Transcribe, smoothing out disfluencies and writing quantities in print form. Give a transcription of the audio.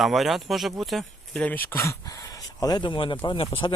Там варіант може бути біля мішка. Але я думаю, напевно, посадимо.